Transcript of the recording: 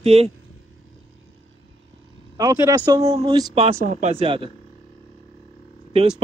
Ter alteração no espaço, rapaziada. Tem um espaço.